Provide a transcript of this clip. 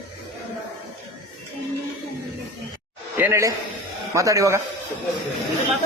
ಏನ್ ಹೇಳಿ, ಮಾತಾಡಿ ಇವಾಗ.